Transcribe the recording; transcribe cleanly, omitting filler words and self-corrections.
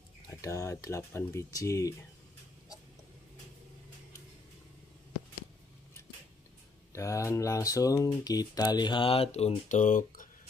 Ada 8 biji. Dan langsung kita lihat untuk